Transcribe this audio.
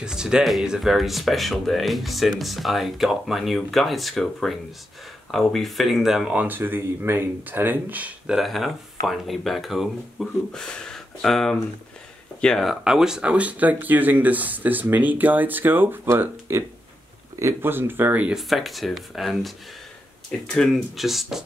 Because today is a very special day since I got my new Guidescope rings. I will be fitting them onto the main 10-inch that I have, finally back home. Woohoo. Yeah, I was like using this mini guide scope, but it wasn't very effective and it couldn't just